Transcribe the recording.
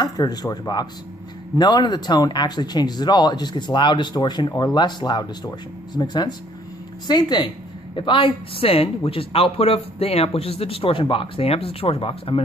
After a distortion box, none of the tone actually changes at all. It just gets loud distortion or less loud distortion. Does that make sense? Same thing. If I send, which is output of the amp, which is the distortion box, the amp is the distortion box, I'm going